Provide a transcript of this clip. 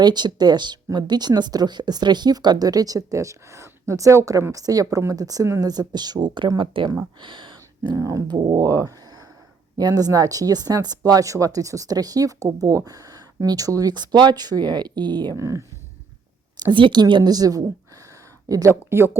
Речі, теж. Медична страхівка, до речі, теж. Ну, це окремо, все я про медицину не запишу, окрема тема. Бо я не знаю, чи є сенс сплачувати цю страхівку, бо мій чоловік сплачує, і з яким я не живу, і для якого.